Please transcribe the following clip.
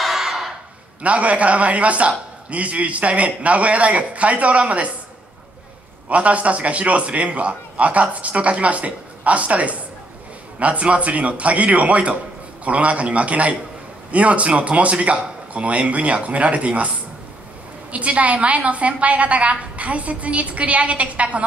名古屋から参りました21代目名古屋大学怪盗乱魔です。私たちが披露する演舞は暁と書きまして明日です。夏祭りのたぎる思いとコロナ禍に負けない命の灯火がこの演舞には込められています。一代前の先輩方が大切に作り上げてきたこの